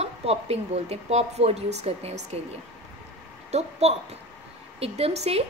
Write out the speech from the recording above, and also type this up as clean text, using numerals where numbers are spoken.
Popping बोलते हैं, pop word use करते हैं उसके लिए। तो पॉप एकदम से।